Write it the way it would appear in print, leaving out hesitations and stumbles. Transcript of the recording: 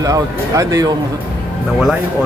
Out. Ah, hindi yung Nawala yung